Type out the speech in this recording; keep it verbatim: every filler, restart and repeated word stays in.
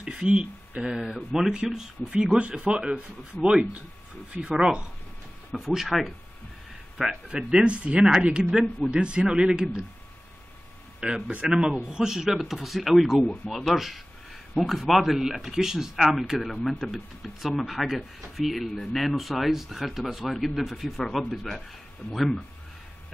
فيه molecules وفي جزء void، في فراغ ما فيهوش حاجة. فال density هنا عالية جدا وال density هنا قليله جدا. آه، بس أنا ما بخشش بقى بالتفاصيل قوي لجوه، ما أقدرش. ممكن في بعض ال applications اعمل كده، لما انت بت- بتصمم حاجة في ال nano size، دخلت بقى صغير جدا، ففي فراغات بتبقى مهمة.